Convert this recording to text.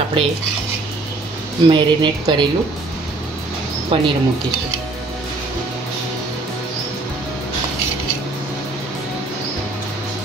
આપણે મેરિનેટ કરેલું પનીર મૂકીશું.